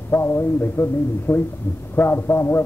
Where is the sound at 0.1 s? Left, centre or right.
Left.